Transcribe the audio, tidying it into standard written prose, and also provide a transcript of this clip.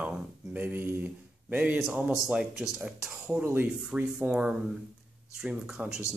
Maybe it's almost like just a totally free-form stream of consciousness.